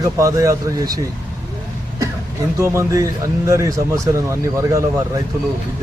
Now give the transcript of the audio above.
పాదయాత్ర చేసి ఎంతోమంది అందరి సమస్యలను, అన్ని వర్గాల వారి రైతులు,